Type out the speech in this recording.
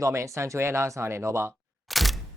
သွားမယ့်ဆန်ချိုရဲ့လစာနဲ့လောဘ။